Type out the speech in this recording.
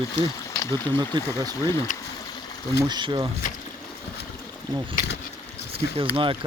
Йти до темноти кудись вийду, тому що, ну, скільки я знаю,